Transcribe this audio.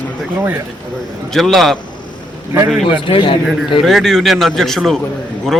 జిల్లా trade union అధ్యక్షులు.